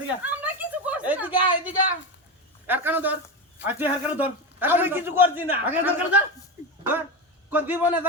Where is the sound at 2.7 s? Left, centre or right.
Centre.